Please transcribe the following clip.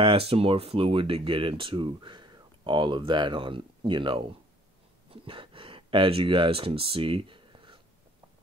Fast and more fluid to get into all of that on, you know, as you guys can see.